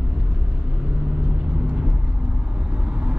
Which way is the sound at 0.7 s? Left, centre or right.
Centre.